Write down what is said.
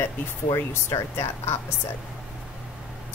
Before you start that opposite.